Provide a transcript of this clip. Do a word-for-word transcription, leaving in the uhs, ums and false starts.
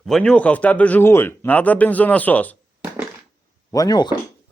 Ванюха, в тебе Жигуль, надо бензонасос. Ванюха.